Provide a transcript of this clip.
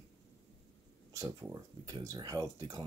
so forth, because their health declines.